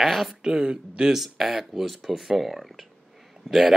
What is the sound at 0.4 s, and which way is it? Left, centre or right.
Speech, centre.